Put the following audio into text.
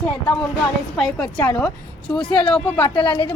చేద్దాం ఉండు అనేసి పైకి వచ్చాను. చూసేలోపు బట్టలు అనేది.